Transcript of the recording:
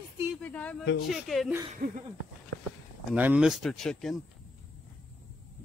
Steve and I'm a chicken. And I'm Mr. Chicken.